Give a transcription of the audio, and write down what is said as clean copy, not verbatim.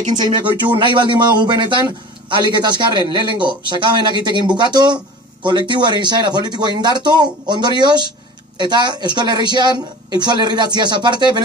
Ekintza egin beharko ditugu nahi baldin badugu benetan, ahalik eta azkarren lehenengo sakabanakitekin bukatu, kolektiboaren izaera politikoa indartu, ondorioz, eta Euskal Herrixean, Euskal Herriratziaz aparte.